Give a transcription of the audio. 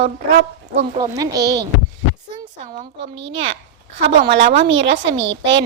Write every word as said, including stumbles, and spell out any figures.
รอบวงกลมนั่นเอง ซึ่งสองวงกลมนี้เนี่ยเขาบอกมาแล้วว่ามีรัศมีเป็น